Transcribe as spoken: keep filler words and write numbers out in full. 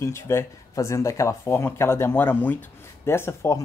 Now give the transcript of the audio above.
Quem estiver fazendo daquela forma, que ela demora muito. Dessa forma.